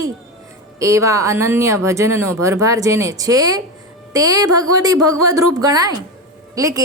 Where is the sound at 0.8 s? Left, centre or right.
Centre.